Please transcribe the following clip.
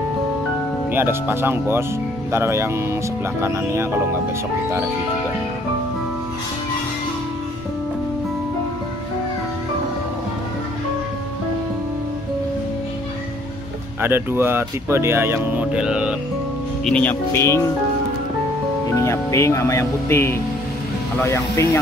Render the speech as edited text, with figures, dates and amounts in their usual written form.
Ini ada sepasang bos. Ntar yang sebelah kanannya kalau nggak besok kita review juga. Ada dua tipe dia, yang model ininya pink sama yang putih. Kalau yang pink yang